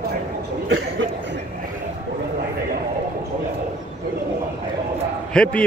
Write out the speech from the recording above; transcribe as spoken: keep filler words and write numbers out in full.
Happy.